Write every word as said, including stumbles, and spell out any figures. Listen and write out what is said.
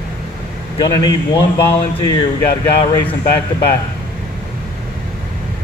Gonna need one volunteer. We got a guy racing back to back.